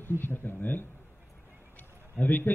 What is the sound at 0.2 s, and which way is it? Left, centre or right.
Speech, left.